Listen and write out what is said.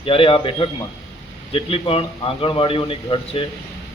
ત્યારે આ બેઠકમાં જેટલી પણ આંગણવાડીઓની ઘટ છે.